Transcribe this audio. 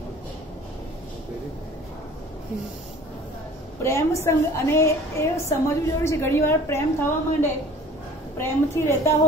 પ્રેમ સંગ, અને એ સમજવું જરૂરી છે. ઘણીવાર પ્રેમ થવા માંડે, પ્રેમથી રહેતા હોય.